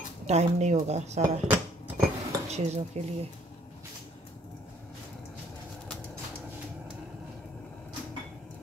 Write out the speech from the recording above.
Time नहीं होगा सारा चीज़ों के लिए।